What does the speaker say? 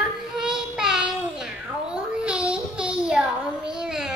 Thấy ba nhậu hay dộn như nào.